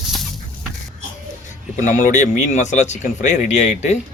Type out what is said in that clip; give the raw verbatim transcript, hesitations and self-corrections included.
இப்போ நம்மளுடைய மீன் masala chicken fry ready ஆகிட்டு.